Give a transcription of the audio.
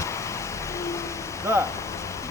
Да.